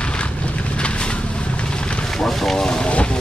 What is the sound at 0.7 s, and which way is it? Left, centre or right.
Vehicle, left.